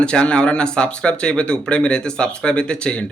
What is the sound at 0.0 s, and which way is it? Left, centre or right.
A man's voice, centre.